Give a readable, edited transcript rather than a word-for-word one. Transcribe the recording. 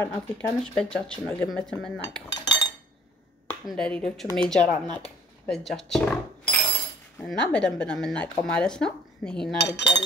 አፍሪካኖች በእጃችን ነው ግምት የምናውቀው፣ እንደ ሌሎቹ measure አናውቅም፣ በእጃችን እና በደንብ ነው የምናውቀው ማለት ነው። ይሄን አድርጌያለሁ።